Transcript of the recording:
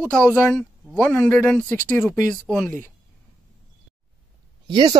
2160 rupees only. ये सब।